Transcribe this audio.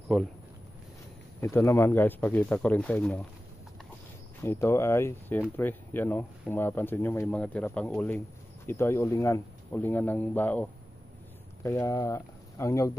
Cool. Ito naman guys, pakita ko rin sa inyo. Ito ay siyempre, yan o, kung mapapansin nyo may mga tira pang uling. Ito ay ulingan, ulingan ng bao. Kaya ang nyog.